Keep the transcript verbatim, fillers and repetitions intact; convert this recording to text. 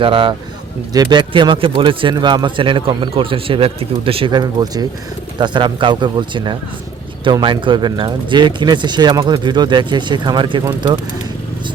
যারা যে ব্যক্তি আমাকে বলেছেন বা আমার চ্যানেলে কমেন্ট করছেন, সেই ব্যক্তিকে উদ্দেশ্য করে আমি বলছি, তাছাড়া আমি কাউকে বলছি না, কেউ মাইন্ড করবেন না। যে কিনেছে সে আমাকে ভিডিও দেখে, সে খামারকে কিন্তু।